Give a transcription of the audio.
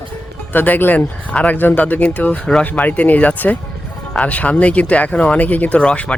তো দেখলেন আর একজন দাদু কিন্তু রস বাড়িতে নিয়ে যাচ্ছে, আর সামনেই কিন্তু এখনো অনেকে কিন্তু রস।